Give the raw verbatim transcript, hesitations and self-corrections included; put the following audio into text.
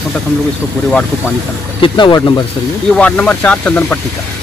तक हम लोग इसको पूरे वार्ड को पानी चालू करें। कितना ward number sir ये? ये वार्ड नंबर चार चंदनपट्टी का।